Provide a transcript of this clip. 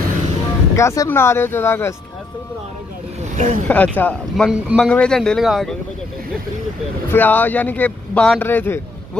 कैसे मना रहे हो 14 अगस्त? ऐसे ही मना रहे गाड़ी में। अच्छा, मंगवे झंडे लगा के। मंगवे झंडे, ये फ्री देते हैं। फिर यानी कि बांट रहे थे।